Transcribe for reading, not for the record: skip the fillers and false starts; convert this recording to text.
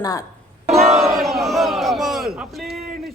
आपली.